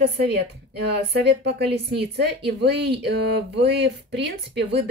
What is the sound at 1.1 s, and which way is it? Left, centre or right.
A woman's voice, right.